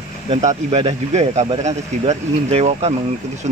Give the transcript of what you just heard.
Dan taat ibadah juga ya, kabarnya kan Rizky Billar ingin brewokan mengikuti.